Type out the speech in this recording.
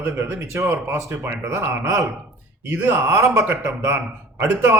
வருதுங்கிறது நிச்சயமாக ஒரு positive point தான். ஆனால் இது ஆரம்ப கட்டம் தான். அடுத்த